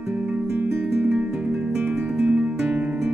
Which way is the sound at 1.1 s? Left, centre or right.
Centre.